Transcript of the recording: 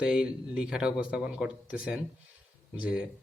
এই লেখাটা উপস্থাপন করতেছেন যে।